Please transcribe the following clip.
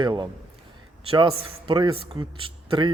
Час вприску 3.